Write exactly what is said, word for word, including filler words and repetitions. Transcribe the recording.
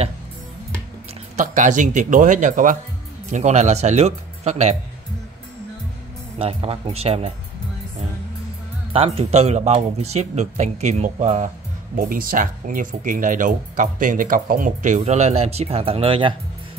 Tất cả zin tuyệt đối hết nha các bác. Những con này là xài lướt rất đẹp. Này các bác cùng xem này. tám triệu tư là bao gồm phí ship, được tặng kèm một uh, bộ pin sạc cũng như phụ kiện đầy đủ. Cọc tiền thì cọc khoảng một triệu trở lên là em ship hàng tận nơi nha.